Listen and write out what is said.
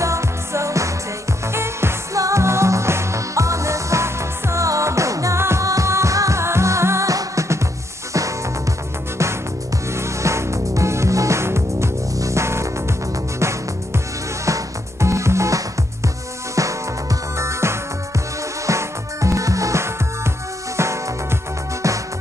So take it slow on this hot summer night.